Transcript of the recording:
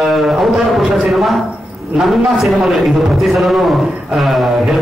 ಅವತಾರ ಪುರುಷ ಸಿನಿಮಾ ನನ್ನ ಸಿನಿಮಾಗಳು ಇದು ಪ್ರತಿ ಸಲನೂ.